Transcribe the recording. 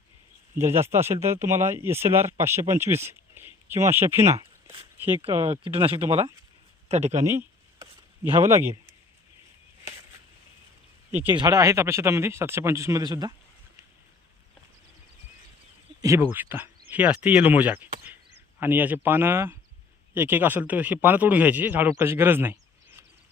जर जास्त असेल तर तुम्हाला SLR 525 किंवा शफिना हे एक कीटकनाशक तुम्हाला त्या ठिकाणी घ्यावं लागेल. एक एक झाडं आहेत आपल्या शेतामध्ये 725मध्ये सुद्धा. हे बघू शकता, हे असते येलो मोजाक आणि याचे पानं एक एक असेल तर हे पानं तोडून घ्यायची, झाड उपटायची गरज नाही.